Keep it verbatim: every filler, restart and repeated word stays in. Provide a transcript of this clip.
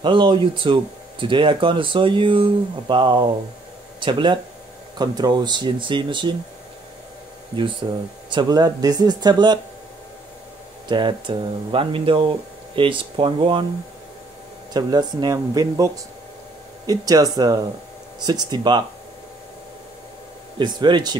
Hello YouTube, today I'm gonna show you about tablet control C N C machine. Use a tablet. This is tablet that uh, run Windows eight point one. Tablet's name WinBook. It's just uh, sixty bucks. It's very cheap.